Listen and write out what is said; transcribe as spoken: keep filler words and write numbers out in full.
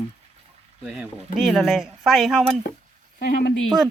เปื่อยแห้งโหด ดีแล้วแหละ ไฟเฮามัน ไฟให้มันดี ฟืน